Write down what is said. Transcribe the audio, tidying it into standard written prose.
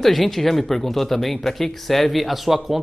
Muita gente já me perguntou também para que serve a sua conta.